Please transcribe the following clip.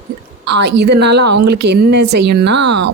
இதனால் அவங்களுக்கு என்ன செய்யும்னா,